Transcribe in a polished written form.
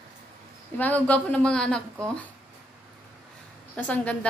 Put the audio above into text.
Diba, ang gwapo ng mga anak ko. Tapos ang ganda.